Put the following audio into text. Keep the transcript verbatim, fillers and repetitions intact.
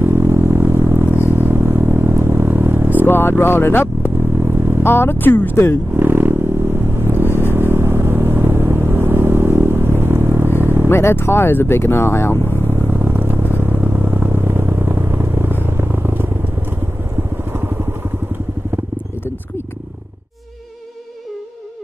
Squad rolling up on a Tuesday. Mate, their tyres are bigger than I am. It didn't squeak.